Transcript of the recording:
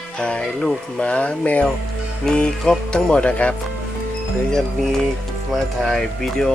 ถ่ายรูปหมาแมวมีครบทั้งหมดนะครับ หรือจะมีมาถ่ายวิดีโอ